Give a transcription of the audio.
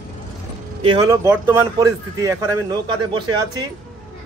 এ হলো বর্তমান পরিস্থিতি। এখন আমি নৌকাতে বসে আছি।